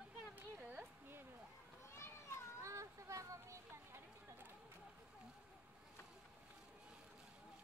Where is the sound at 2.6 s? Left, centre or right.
Right.